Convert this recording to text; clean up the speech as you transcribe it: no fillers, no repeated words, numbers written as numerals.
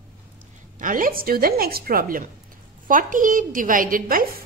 Now let's do the next problem. 48 divided by